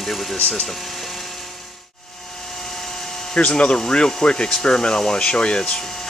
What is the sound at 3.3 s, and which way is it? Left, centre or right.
Speech, left.